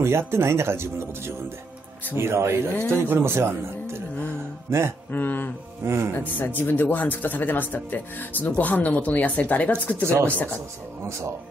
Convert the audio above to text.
やってないんだから、自分のこと自分で。いろいろ人にこれも世話になってる。ね。うん。だってさ、自分でご飯作って食べてますだって、そのご飯の素の野菜誰が作ってくれましたか。そうそうそうそう。